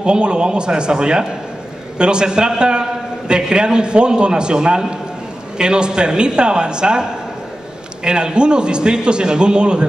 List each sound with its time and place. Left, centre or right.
0.0 s a man's voice: right